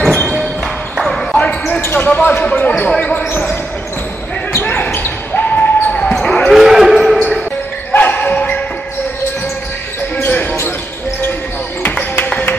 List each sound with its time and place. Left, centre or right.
0.0 s a sound: centre
0.9 s basketball bounce: centre
1.4 s basketball bounce: left
1.8 s basketball bounce: left
2.0 s basketball bounce: left
4.9 s basketball bounce: left
6.1 s basketball bounce: centre
6.5 s a sound: centre
7.9 s dog: left
10.2 s basketball bounce: left
11.8 s music: left